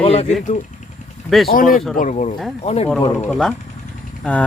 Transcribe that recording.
কলা কিন্তু বেশ অনেক বড় বড়, হ্যাঁ, অনেক বড় বড় কলা।